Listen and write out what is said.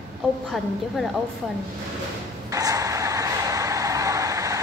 Open chứ không phải là open.